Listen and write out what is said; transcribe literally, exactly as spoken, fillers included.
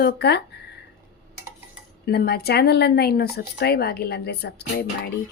ನಮ್ಮ ಚಾನಲನ್ನು ಇನ್ನೂ ಸಬ್ಸ್ಕ್ರೈಬ್ ಆಗಿಲ್ಲ ಅಂದರೆ ಸಬ್ಸ್ಕ್ರೈಬ್ ಮಾಡಿ.